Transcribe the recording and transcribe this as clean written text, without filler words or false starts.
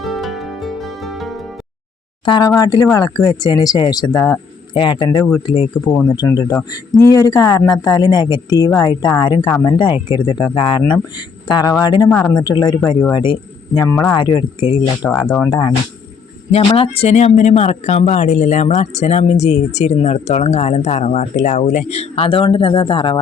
തറവാട്ടിൽ വിളക്ക് വെച്ചതിന് ശേഷം ദാ ഏട്ടന്റെ വീട്ടിലേക്ക് പോന്നിട്ടുണ്ട് കേട്ടോ. ഇനി ഈ ഒരു കാരണത്താൽ നെഗറ്റീവായിട്ട് ആരും കമൻറ്റ് അയക്കരുത് കേട്ടോ. കാരണം തറവാടിനെ മറന്നിട്ടുള്ള ഒരു പരിപാടി നമ്മളാരും എടുക്കലില്ല കേട്ടോ. അതുകൊണ്ടാണ് നമ്മൾ അച്ഛനെയും അമ്മേനെയും മറക്കാൻ പാടില്ലല്ലോ. നമ്മൾ അച്ഛനും അമ്മയും ജീവിച്ചിരുന്നിടത്തോളം കാലം തറവാട്ടിലാവൂലേ. അതുകൊണ്ട് തന്നെ.